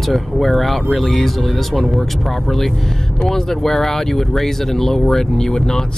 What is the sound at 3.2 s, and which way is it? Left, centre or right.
Speech, centre.